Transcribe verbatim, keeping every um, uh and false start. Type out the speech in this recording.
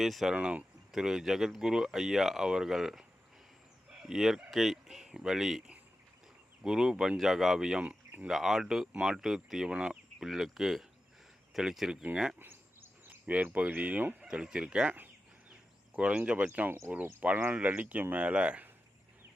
சரணம். திரு ஜெகத்குரு ஐயா அவர்கள் இயற்கை வழி குரு பஞ்சகாவியம் இந்த ஆட்டு மாட்டு தீவன புல்லுக்கு தெளிச்சிருக்குங்க. வேர் பகுதியிலும் தெளிச்சிருக்கேன். குறைஞ்சபட்சம் ஒரு பன்னெண்டு அடிக்கு மேலே.